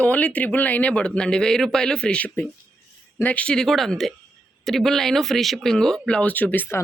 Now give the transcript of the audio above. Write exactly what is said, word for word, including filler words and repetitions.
Only triple నైనే పడుతుందండి, వెయ్యి రూపాయలు, free shipping. Next ఇది కూడా అంతే, triple nine, free shipping. Blouse చూపిస్తాను.